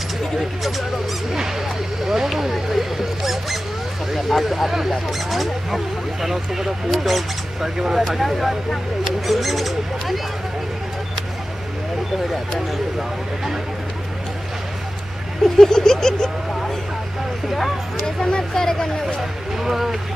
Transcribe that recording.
ऐसा मत करे करना।